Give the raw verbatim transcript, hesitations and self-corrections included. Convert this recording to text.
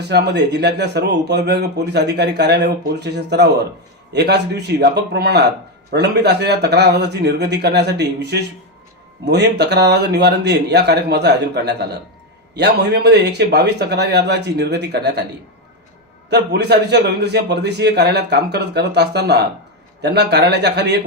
मार्गदर्शनामध्ये जिल्ह्यातल्या सर्व उपविभागीय पोलीस अधिकारी कार्यालय व पोलीस स्टेशन स्तरावर एकाच दिवशी व्यापक प्रमाणात प्रलंबित असलेल्या तक्रार अर्जाची निर्गती करण्यासाठी विशेष मोहीम तक्रार अर्ज निवारण दिन या कार्यक्रमाचं आयोजन करण्यात आलं. या मोहिमेमध्ये एकशे बावीस तक्रारी अर्जाची निर्गती करण्यात आली. तर पोलीस अधीक्षक रवींद्रसिंह परदेशी हे कार्यालयात काम करत करत असताना त्यांना कार्यालयाच्या खाली एक.